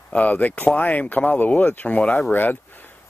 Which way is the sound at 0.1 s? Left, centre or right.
Left.